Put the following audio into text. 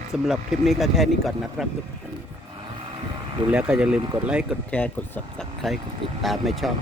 สำหรับคลิปนี้ก็แค่นี้ก่อนนะครับทุกท่าน ดูแล้วก็อย่าลืมกดไลค์กดแชร์กด Subscribe กดติดตามให้ช่อง